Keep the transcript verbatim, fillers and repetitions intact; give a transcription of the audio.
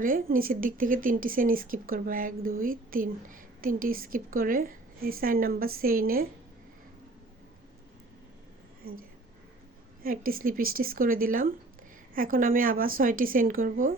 নিচের দিক থেকে তিনটি চেন স্কিপ করব, এক দুই তিন, তিনটি স্কিপ করে এই চার নাম্বার চেইনে একটি স্লিপ স্টিচ করে দিলাম। এখন আমি আবার ছয়টি চেন করব।